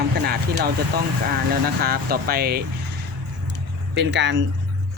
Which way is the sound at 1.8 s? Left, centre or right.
Centre.